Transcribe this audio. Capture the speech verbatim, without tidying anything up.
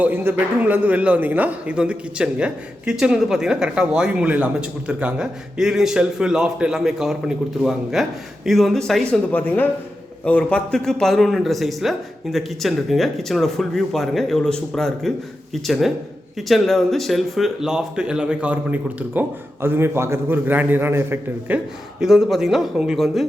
இந்த பெட்ரூம்லேருந்து வெளில வந்தீங்கன்னா இது வந்து கிச்சனுங்க. கிச்சன் வந்து பார்த்தீங்கன்னா கரெக்டாக வாயு மூலையில் அமைச்சு கொடுத்துருக்காங்க. இதுலேயும் ஷெல்ஃபு, லாஃப்ட் எல்லாமே கவர் பண்ணி கொடுத்துருவாங்க. இது வந்து சைஸ் வந்து பார்த்தீங்கன்னா ஒரு பத்துக்கு பதினொன்றுன்ற சைஸில் இந்த கிச்சன் இருக்குங்க. கிச்சனோட ஃபுல் வியூ பாருங்கள், எவ்வளோ சூப்பராக இருக்குது கிச்சனு. கிச்சனில் வந்து ஷெல்ஃபு, லாஃப்ட் எல்லாமே கவர் பண்ணி கொடுத்துருக்கோம். அதுவுமே பார்க்கறதுக்கு ஒரு கிராண்டியரான எஃபெக்ட் இருக்குது. இது வந்து பார்த்திங்கன்னா உங்களுக்கு வந்து.